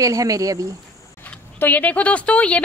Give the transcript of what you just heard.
है मेरी अभी। तो ये देखो दोस्तों, ये।